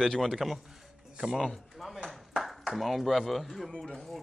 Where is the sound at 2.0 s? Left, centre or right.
Centre.